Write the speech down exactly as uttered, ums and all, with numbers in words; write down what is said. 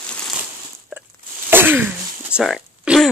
Sorry.